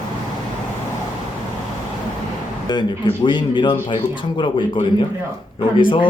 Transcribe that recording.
이렇게 무인 민원 발급 창구라고 있거든요. 여기서.